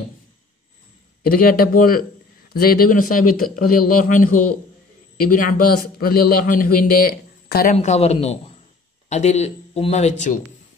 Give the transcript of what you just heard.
ഇത് കേട്ടപ്പോൾ സൈദ് ബിൻ സാബിത്ത് റളിയല്ലാഹു അൻഹു ഇബ്നു അബ്ബാസ് റളിയല്ലാഹു അൻഹുവിന്റെ കരം കവർന്നു, അതിൽ ഉമ്മ വെച്ചു.